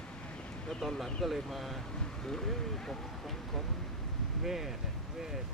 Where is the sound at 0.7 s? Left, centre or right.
Centre.